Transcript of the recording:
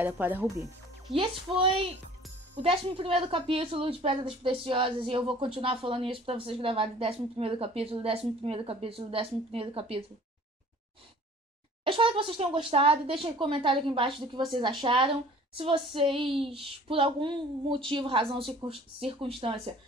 Era para Rubi. E esse foi o 11º capítulo de Pedras Preciosas, e eu vou continuar falando isso para vocês gravarem 11º capítulo, 11º capítulo, 11º capítulo. Eu espero que vocês tenham gostado. Deixem um comentário aqui embaixo do que vocês acharam. Se vocês, por algum motivo, razão, circunstância,